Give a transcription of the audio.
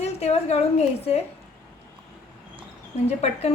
तेव्हाच गाळून घ्यायचे, म्हणजे पटकन.